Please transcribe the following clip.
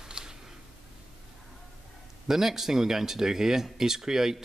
The next thing we're going to do here is create